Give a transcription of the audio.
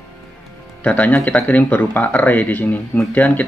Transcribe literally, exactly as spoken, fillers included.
Datanya kita kirim berupa array di sini. Kemudian kita